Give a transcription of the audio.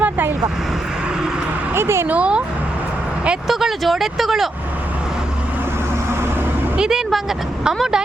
ಇಲ್ವಾ? ಇದೇನು? ಎತ್ತುಗಳು, ಜೋಡೆತ್ತುಗಳು. ಇದೇನು ಬಂಗಾರ ಅಮ್ಮ?